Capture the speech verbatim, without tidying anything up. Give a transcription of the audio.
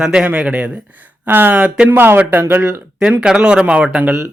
சந்தேகமே கிடையாது. தென் மாவட்டங்கள், தென் கடலோர மாவட்டங்கள்.